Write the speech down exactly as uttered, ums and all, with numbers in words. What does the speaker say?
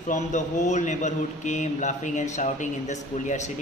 From the whole neighborhood came laughing and shouting in the schoolyard, sitting.